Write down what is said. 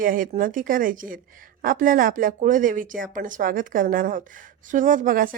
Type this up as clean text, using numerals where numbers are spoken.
आहेत ना ती करायची आहेत. आपल्याला आपल्या कुळदेवीचे आपण स्वागत करणार आहोत. सुरुवात बघा.